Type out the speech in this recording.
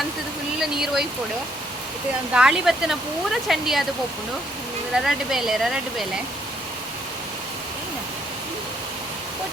ಅಂತದ್ದು ಫುಲ್ ನೀರು ಒಯ್ಪೊಡು. ಗಾಳಿ ಬತ್ತನ ಪೂರ ಚಂಡಿ ಆದ ಪೋಪುಂಡು. ರರಡ್ ಬೇಲೆ ರರಡ್ ಬೇಲೆ.